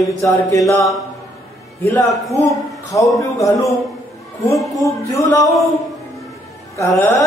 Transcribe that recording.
विचार केला, हिला खूप खाऊ पिऊ घालू, खूप खूप जीव लावू, कारण.